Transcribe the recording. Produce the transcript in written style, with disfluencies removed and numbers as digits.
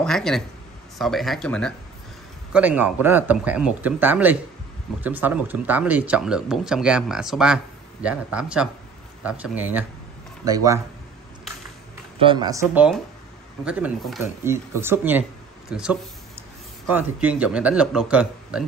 H như này, 6 7H cho mình á. Có đèn ngọn của nó là tầm khoảng 1.8 ly, 1.6 đến 1.8 ly, trọng lượng 400g, mã số 3, giá là 800 ngàn nha. Đầy qua. Rồi mã số 4, em có cho mình một con cần súp như này, cần súp. Con thì chuyên dụng để đánh lục đồ cần, đánh.